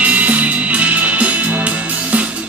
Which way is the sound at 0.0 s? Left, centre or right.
Right.